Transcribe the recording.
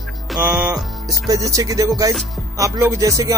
इस पे जैसे कि देखो गाइस, आप लोग जैसे कि।